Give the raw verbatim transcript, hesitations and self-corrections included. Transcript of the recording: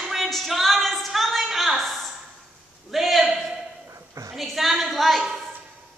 Language, John is telling us, live an examined life.